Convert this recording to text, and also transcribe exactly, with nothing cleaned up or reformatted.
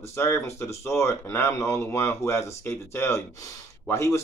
The servants to the sword, and I am the only one who has escaped to tell you. While he was